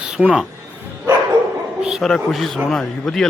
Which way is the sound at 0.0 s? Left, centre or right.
Centre.